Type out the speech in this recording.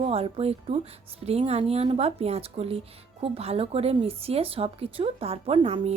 অল্প একটু spring onion বা পেঁয়াজ কলি। খুব ভালো করে মিশিয়ে সব কিছু তারপর নামিয়ে।